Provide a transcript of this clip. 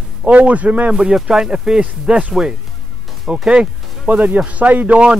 Always remember you're trying to face this way, okay? Whether you're side on.